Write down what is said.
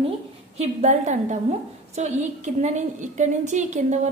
Hip belt అంటాము. So ఈ కింద ఇక్కడ నుంచి కింద వరకు.